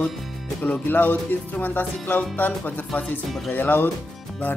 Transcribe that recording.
ekologi laut, instrumentasi kelautan, konservasi sumber daya laut, bahan